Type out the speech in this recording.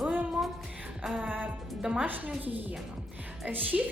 Домашню гігієну. Щітки.